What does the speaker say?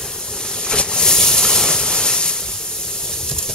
(no speech)